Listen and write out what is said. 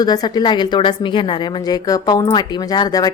दुधासाठी लागेल तेवढाच मी घेणार आहे, म्हणजे एक पाऊण वाटी म्हणजे अर्धा वाटी.